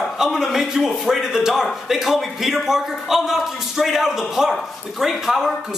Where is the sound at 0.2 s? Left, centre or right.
Centre.